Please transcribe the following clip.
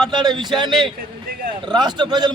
మాట్లాడే విషయాన్ని రాష్ట్ర ప్రజలు.